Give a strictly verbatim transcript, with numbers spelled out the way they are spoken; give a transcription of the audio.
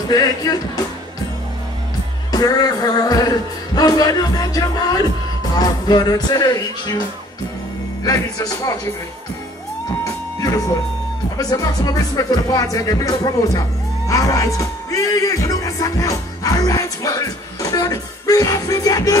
Make you, girl, I'm gonna make you mine. I'm gonna take you. Ladies, just talking me. Beautiful. I'm gonna say maximum respect to the party again. Big up the promoter. All right. Yeah, yeah, you know that song now. All right, well, then me have to get the.